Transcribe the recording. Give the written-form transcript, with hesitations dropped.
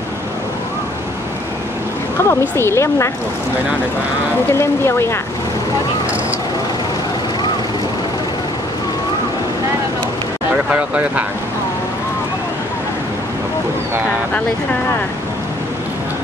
เขาบอกมีสี่เล่มนะ เงยหน้าหน่อยครับ มีแค่เล่มเดียวเองอ่ะ เขาจะถ่าย ขอบคุณครับ ค่ะเอาเลยค่ะ